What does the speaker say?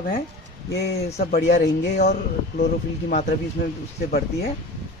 हैं, ये सब बढ़िया रहेंगे और क्लोरोफिल की मात्रा भी इसमें उससे बढ़ती है।